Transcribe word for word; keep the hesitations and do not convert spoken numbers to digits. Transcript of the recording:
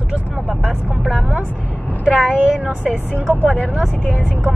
Nosotros como papás compramos trae, no sé, cinco cuadernos y tienen cinco.